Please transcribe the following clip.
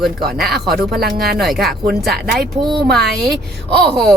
กันก่อนนะขอดูพลังงานหน่อยค่ะ คุณจะได้ผู้ไหม โอ้โห